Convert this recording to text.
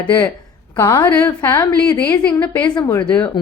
Car, family, ரேசிங்னு பேசும்பொழுது.